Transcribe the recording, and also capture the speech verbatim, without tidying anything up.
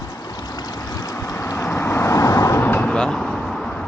Diba?